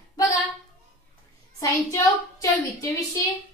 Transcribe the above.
बघा, साई चौक 24, 2400.